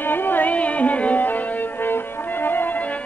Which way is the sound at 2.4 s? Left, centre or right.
Left.